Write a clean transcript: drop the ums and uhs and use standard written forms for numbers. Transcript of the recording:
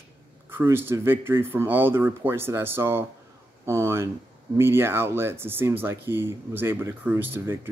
Cruised to victory from all the reports that I saw on media outlets. It seems like he was able to cruise to victory.